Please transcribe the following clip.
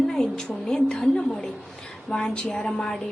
ઈચ્છુને ધન મળે. વાંજિયા રમાડે.